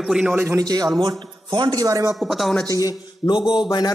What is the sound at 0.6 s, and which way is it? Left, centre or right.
A man's voice, right.